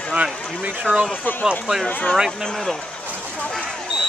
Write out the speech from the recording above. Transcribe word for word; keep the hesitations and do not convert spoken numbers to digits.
All right, you make sure all the football players are right in the middle.